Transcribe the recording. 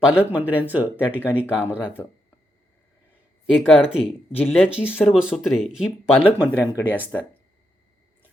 पालकमंत्र्यांचं त्या ठिकाणी काम राहतं. एका अर्थी जिल्ह्याची सर्व सूत्रे ही पालकमंत्र्यांकडे असतात.